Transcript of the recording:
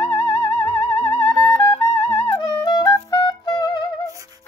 (no speech)